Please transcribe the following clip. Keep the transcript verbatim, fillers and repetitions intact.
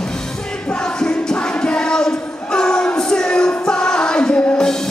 Wir brauchen kein Geld, um zu feiern.